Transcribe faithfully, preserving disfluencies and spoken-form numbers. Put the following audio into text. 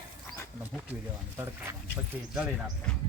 એટલે મૂકવી દેવાનું તડકામાં, પછી દળી નાખવાનું.